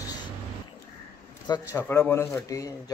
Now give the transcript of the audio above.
छकडा बनवण्यासाठी.